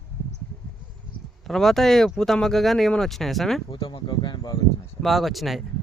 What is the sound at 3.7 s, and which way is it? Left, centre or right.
Speech, left.